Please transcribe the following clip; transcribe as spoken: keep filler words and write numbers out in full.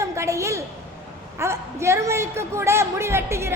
கடையில் அவ எருமைக்கு கூட முடி வெட்டுகிறார்.